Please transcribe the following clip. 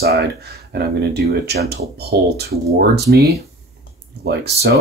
Side, and I'm going to do a gentle pull towards me, like so.